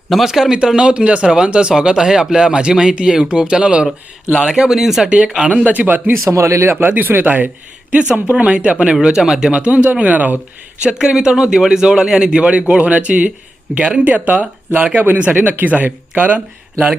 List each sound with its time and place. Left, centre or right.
0.1 s a man's voice: centre
5.0 s speech: right
5.6 s speech: right
6.2 s speech: right
6.7 s speech: right
7.9 s speech: right
10.8 s a man's voice: centre; by 16.9 s right